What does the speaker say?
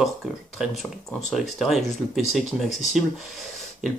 Que je traîne sur les consoles, etc. Il y a juste le PC qui m'est accessible. Et le